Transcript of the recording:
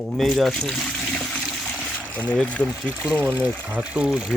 ઉમેર્યા છે અને એકદમ ચીકણું અને ઘાટું.